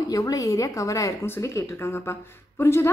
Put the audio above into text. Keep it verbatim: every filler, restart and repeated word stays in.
எவ்வளோ area cover ஆயிருக்கும்னு சொல்லி கேட்டிருக்காங்கப்பா. புரிஞ்சுதா?